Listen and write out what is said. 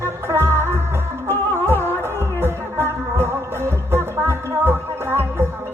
ปลาโอ้นี่บางกอกที่กับบ้านนอกอะไร